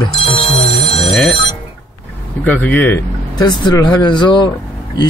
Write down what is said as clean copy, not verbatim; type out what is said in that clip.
잠시만요. 네. 그러니까 그게 테스트를 하면서 이